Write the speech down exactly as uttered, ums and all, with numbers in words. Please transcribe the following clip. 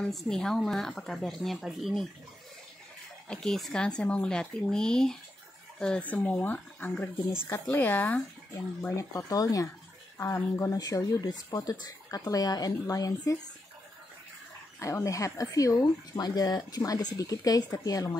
Ni hao ma, apa kabarnya pagi ini? Oke, sekarang saya mau ngeliat ini uh, semua anggrek jenis Cattleya yang banyak totolnya. I'm gonna show you the spotted Cattleya and Alliances. I only have a few, cuma ada cuma ada sedikit guys, tapi ya lumayan.